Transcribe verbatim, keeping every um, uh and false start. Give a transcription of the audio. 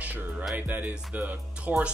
Right? That is the torso.